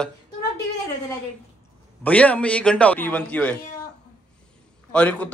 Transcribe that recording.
तुम लोग टीवी देख रहे थे लेजेंड। भैया हम 1 घंटा टीवी बंद किए हुए और एक कुत्ता।